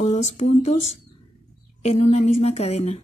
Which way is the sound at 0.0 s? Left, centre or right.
Left.